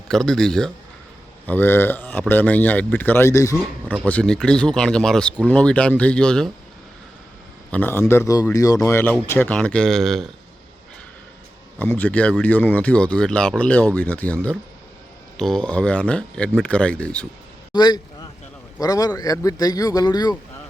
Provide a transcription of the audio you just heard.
કરી દીધી છે. હવે આપણે એને અહીંયા એડમિટ કરાવી દઈશું અને પછી નીકળીશું, કારણ કે મારે સ્કૂલનો બી ટાઈમ થઈ ગયો છે. અને અંદર તો વીડિયો નો એલાઉડ છે, કારણ કે અમુક જગ્યાએ વિડીયોનું નથી હોતું, એટલે આપણે લેવો બી નથી અંદર. તો હવે આને એડમિટ કરાવી દઈશું. ભાઈ, બરાબર એડમિટ થઈ ગયું ગલુડિયું.